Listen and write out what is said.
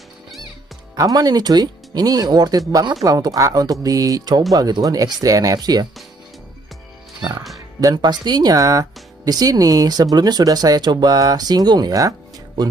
Aman ini cuy. Ini worth it banget lah untuk dicoba gitu kan di X3 NFC ya. Nah, dan pastinya di sini sebelumnya sudah saya coba singgung ya.